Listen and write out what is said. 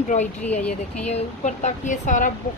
Embroidery है। ये देखें, ये ऊपर तक ये सारा।